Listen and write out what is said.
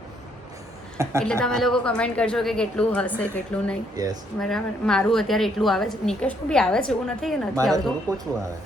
એટલે તમે લોકો કમેન્ટ કરશો કે કેટલું હશે, કેટલું નહીં. યસ. બરાબર, મારું અત્યારે એટલું આવે છે, નિકેશનું બી આવે છે, એવું નથી કે નથી આવતું. મારે થોડુંક ઓછું આવે.